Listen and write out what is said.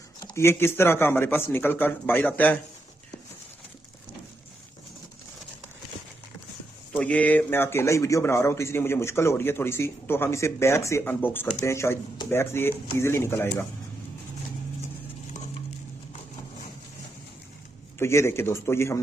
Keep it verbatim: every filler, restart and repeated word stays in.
ये किस तरह का हमारे पास निकल कर बाहर आता है। तो ये मैं अकेला ही वीडियो बना रहा हूँ तो इसलिए मुझे मुश्किल हो रही है थोड़ी सी। तो हम इसे बैक से अनबॉक्स करते हैं, शायद बैक से ये इजीली निकल आएगा। तो ये देखिए दोस्तों, ये हम।